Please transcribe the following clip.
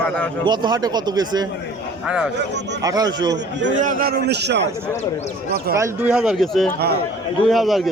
গত হাটে কত গেছে? 1800। 2000, 1900। কাল 2000 গেছে, 2000।